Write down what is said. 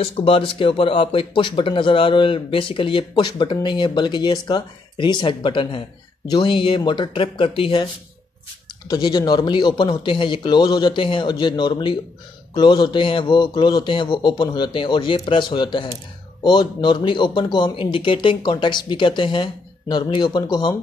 इसके बाद इसके ऊपर आपको एक पुश बटन नज़र आ रहा है। बेसिकली ये पुश बटन नहीं है बल्कि ये इसका रीसेट बटन है। जो ही ये मोटर ट्रिप करती है तो ये जो नॉर्मली ओपन होते हैं ये क्लोज़ हो जाते हैं और जो नॉर्मली क्लोज़ होते हैं वो ओपन हो जाते हैं और ये प्रेस हो जाता है। और नॉर्मली ओपन को हम इंडिकेटिंग कॉन्टैक्ट्स भी कहते हैं। नॉर्मली ओपन को हम।